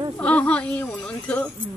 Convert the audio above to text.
अँ, यहीँ हुनुहुन्थ्यो।